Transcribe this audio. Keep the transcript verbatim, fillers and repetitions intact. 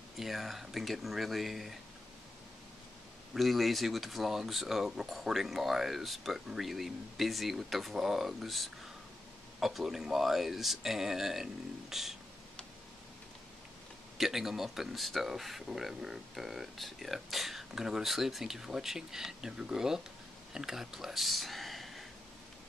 Yeah, I've been getting really, really lazy with the vlogs, uh, recording-wise, but really busy with the vlogs, uploading-wise, and getting them up and stuff, or whatever, but yeah. I'm gonna go to sleep. Thank you for watching. Never grow up, and God bless.